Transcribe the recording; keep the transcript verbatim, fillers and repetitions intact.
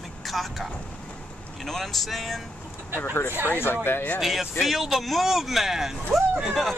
Caca. You know what I'm saying? Never heard a phrase like that. Yeah. Do you feel the move, man?